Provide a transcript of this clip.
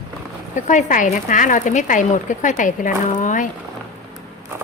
ค่อยๆใส่นะคะ เราจะไม่ใส่หมดค่อยๆใส่ทีละน้อย